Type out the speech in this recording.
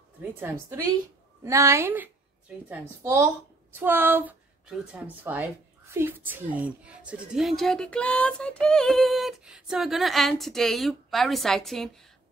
3 times 3, 9. 3 times 4, 12. 3 times 5, 15. So did you enjoy the class? I did. So we're going to end today by reciting.